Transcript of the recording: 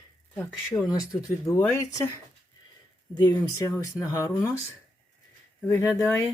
Так, що у нас тут відбувається? Дивимося, ось нагар у нас виглядає.